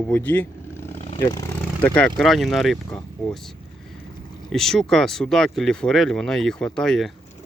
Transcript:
Воді, як така як ранена рибка. Ось. І щука, судак або форель, вона її хватає.